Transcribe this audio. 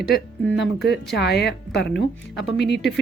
എന്നിട്ട് നമുക്ക് ചായ പറഞ്ഞു. അപ്പം മിനി ടിഫിൻ.